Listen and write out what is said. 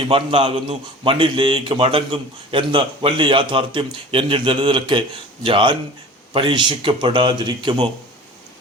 മണ്ണാകുന്നു, മണ്ണിലേക്ക് മടങ്ങും എന്ന വലിയ യാഥാർത്ഥ്യം എന്നിൽ നിലനിൽക്കെ ഞാൻ പരീക്ഷിക്കപ്പെടാതിരിക്കുമോ?